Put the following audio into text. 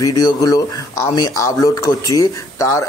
ভিডিওগুলো আমি আপলোড করছি তার